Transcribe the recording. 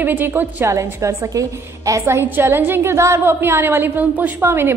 को चैलेंज कर सके। ऐसा ही चैलेंजिंग किरदार वो अपनी आने वाली फिल्म पुष्पा में।